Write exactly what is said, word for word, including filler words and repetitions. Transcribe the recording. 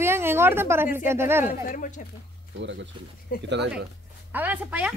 Bien, en orden para entenderle. Pura cochina. ¿Qué tal ahí? Háganse para allá.